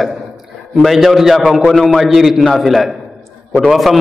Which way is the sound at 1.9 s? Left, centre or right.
Centre.